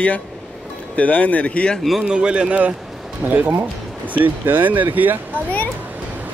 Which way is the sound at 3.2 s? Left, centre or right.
Right.